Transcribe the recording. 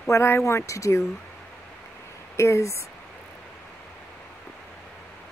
What I want to do is